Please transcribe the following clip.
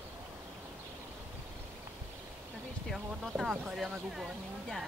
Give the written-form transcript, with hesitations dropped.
De Pisti a hordót nem akarja megugorni, ugye?